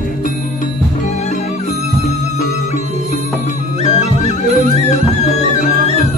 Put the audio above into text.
(no speech)